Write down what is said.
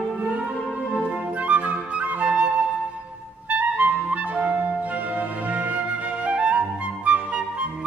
(no speech)